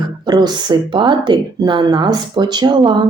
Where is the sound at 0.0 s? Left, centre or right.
Centre.